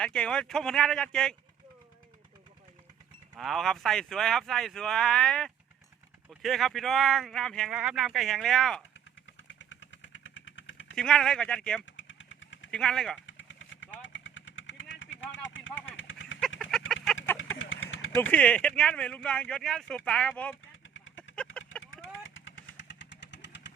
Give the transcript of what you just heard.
จารย์เก่งว่าชมผลงานนะอาจารย์เก่ง เอาครับใส่สวยครับใส่สวย โอเคครับพี่น้องน้ำแห้งแล้วครับน้ำใกล้แห้งแล้ว ทีมงานอะไรก่อนอาจารย์เกม ทีมงานอะไรก่อน ทีมงานปิ่นทองดาวปิ่นทองหัก ลูกพี่เฮ็ดงานไหมลูกน้องยศงานสูบปลาครับผม